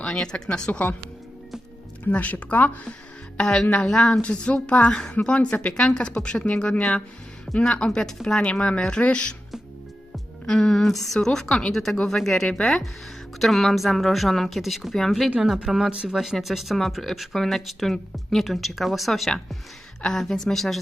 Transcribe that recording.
A nie tak na sucho, na szybko. Na lunch zupa bądź zapiekanka z poprzedniego dnia. Na obiad w planie mamy ryż z surówką i do tego wege rybę, którą mam zamrożoną. Kiedyś kupiłam w Lidlu na promocji właśnie coś, co ma przypominać nie tuńczyka, łososia. Więc myślę, że